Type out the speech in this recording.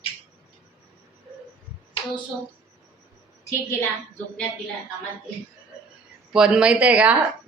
So so ठीक गेला, झोपण्यात गेला, कामात गेला. पण माहीत आहे का?